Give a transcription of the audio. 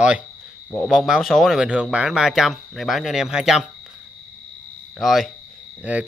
Rồi, bộ bông báo số này bình thường bán 300, này bán cho anh em 200. Rồi.